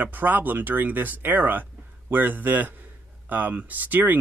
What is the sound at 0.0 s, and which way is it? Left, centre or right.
A man's voice, right.